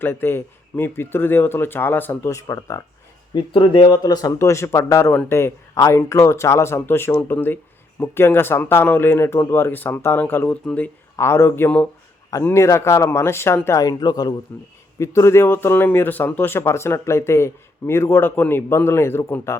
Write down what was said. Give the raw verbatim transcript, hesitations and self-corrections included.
అట్లయితే మీ పితృదేవతలు చాలా సంతోషపడతారు. పితృదేవతలు సంతోషపడ్డారు అంటే ఆ ఇంట్లో చాలా సంతోషం ఉంటుంది. ముఖ్యంగా సంతానం లేనటువంటి వారికి సంతానం కలుగుతుంది. ఆరోగ్యము, అన్ని రకాల మనశ్శాంతి ఆ ఇంట్లో కలుగుతుంది. పితృదేవతల్ని మీరు సంతోషపరచినట్లయితే మీరు కూడా కొన్ని ఇబ్బందులను ఎదుర్కొంటారు.